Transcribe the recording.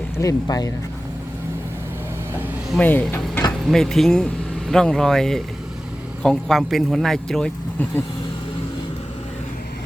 เล่นไปนะ ไม่ทิ้งร่องรอย ของความเป็นหัวหน้าโจย